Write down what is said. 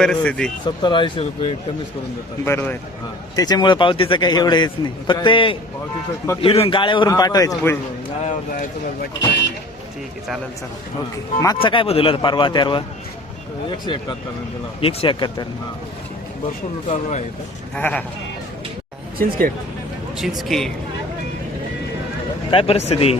परिस्थिती? 70-80 रुपये कमीच करून देतात. बरोबर. हा. त्याच्यामुळे पावतीचं काही एवढं हेच नाही, फक्त पावतीचं फक्त इकडून गाळ्यावरून पाठवायचं पुढे. गाळ्यावर जायचं बस, बाकी काही नाही. ठीक आहे, चालेल चालेल, ओके. मागचा काय बदल होता परवा तेरवा? 171 दिला. 171. हा, भरपूर लुटारू आहे इथं. हा. चिंचखेड. चिंचखेड. काय परिस्थिती?